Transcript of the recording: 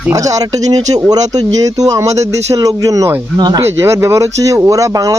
আচ্ছা, আরেকটা জিনিস হচ্ছে, ওরা তো যেহেতু আমাদের দেশের লোকজন নয়, ঠিক আছে, এবার ব্যাপার হচ্ছে যে ওরা বাংলা।